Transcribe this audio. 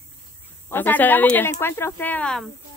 O sea, digamos que le encuentra usted.